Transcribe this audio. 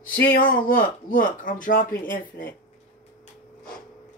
See, oh, look, I'm dropping infinite.